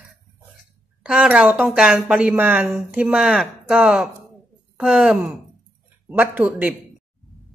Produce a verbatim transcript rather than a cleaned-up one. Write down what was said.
ถ้าเราต้องการปริมาณที่มากก็เพิ่ม วัตถุดิบ